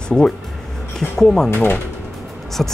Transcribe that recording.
すごい。キッコーマンのさつ